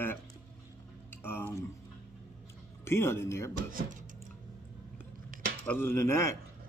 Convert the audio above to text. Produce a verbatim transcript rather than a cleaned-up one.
That um, peanut in there, but other than that,